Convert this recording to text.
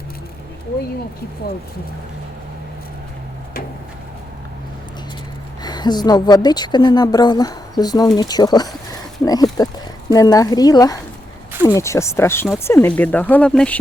Ой, ёлки-палки. Знов водички не набрала, знов нічого не нагріла. Ну, нічого страшного, це не біда. Головне, що